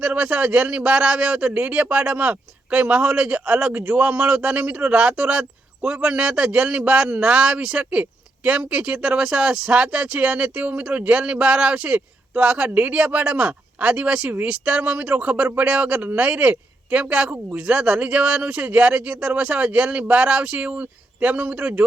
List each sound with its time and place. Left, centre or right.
0.0 s a man's voice: centre